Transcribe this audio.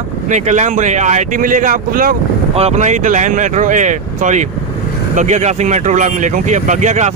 नहीं कल्याणपुर नहीं, IIT मिलेगा आपको ब्लॉग, और अपना ही Dalahan metro sorry Bagiya crossing metro block मिलेगा, क्योंकि बगिया क्रॉसिंग।